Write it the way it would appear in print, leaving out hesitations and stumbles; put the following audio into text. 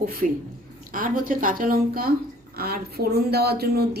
Coffee. আর হচ্ছে কাঁচা লঙ্কা, আর ফোড়ন দেওয়ার জন্য।